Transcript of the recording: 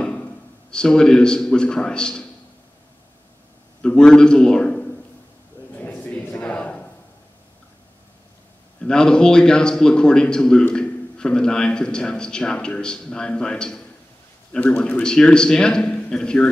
So it is with Christ. The word of the Lord. Thanks be to God. And now the Holy Gospel according to Luke from the 9th and 10th chapters. And I invite everyone who is here to stand, and if you're